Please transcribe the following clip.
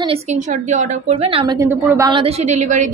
Screenshot দিয়ে order করবেন। আমরা কিন্তু পুরো বাংলাদেশে ডেলিভারি।